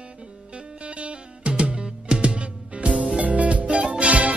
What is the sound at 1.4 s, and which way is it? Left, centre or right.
Music, right.